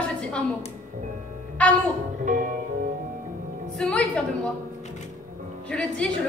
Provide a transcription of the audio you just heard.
Je dis un mot. Amour. Ce mot, il vient de moi. Je le dis, je le